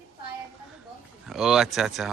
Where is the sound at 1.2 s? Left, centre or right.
Centre.